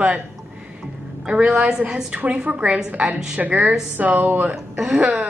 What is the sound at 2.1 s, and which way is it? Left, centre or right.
A woman's voice, right.